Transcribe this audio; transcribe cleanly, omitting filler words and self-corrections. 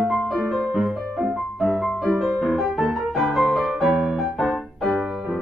(no speech)